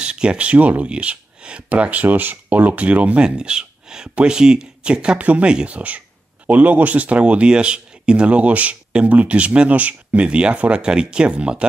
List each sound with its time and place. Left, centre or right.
0.0 s speech: centre
5.8 s speech: right